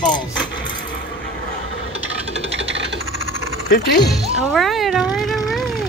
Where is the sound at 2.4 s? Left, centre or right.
Right.